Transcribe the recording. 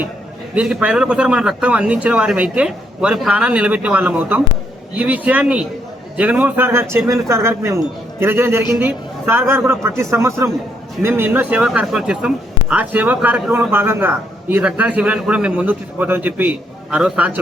వీరికి 10 రోజులకు ఒకసారి మనం రక్తం అందించిన వారి అయితే వారి ప్రాణాలు నిలబెట్టే వాళ్ళం అవుతాం. ఈ విషయాన్ని జగన్మోహన్ సార్ గారు, చైర్మన్ సార్ గారికి మేము తెలియజేయడం జరిగింది. సార్ గారు కూడా ప్రతి సంవత్సరం మేము ఎన్నో సేవా కార్యక్రమాలు చేస్తాం. ఆ సేవా కార్యక్రమంలో భాగంగా ఈ రక్తదాన శిబిరాన్ని కూడా మేము ముందుకు తీసుకుపోతామని చెప్పి ఆ రోజు సార్.